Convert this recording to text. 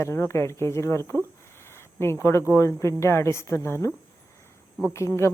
ఒక 7 కేజీల వరకు. నేను కూడా గోధుమ పిండి ఆడిస్తున్నాను. ముఖ్యంగా.